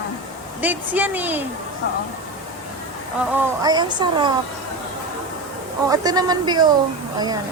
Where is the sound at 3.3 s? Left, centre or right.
Centre.